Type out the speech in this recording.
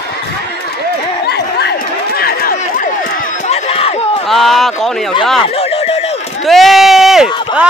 အာ ကောင်းနေရောဗျာ။ သွေး။